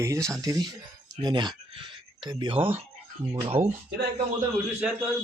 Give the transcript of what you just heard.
બેસી છે શાંતિથી. ને તે બેહો, હું આવું.